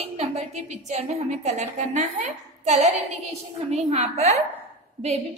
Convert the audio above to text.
Number के picture में हमें कलर करना है। कलर इंडिकेशन हमें यहाँ पर बेबी।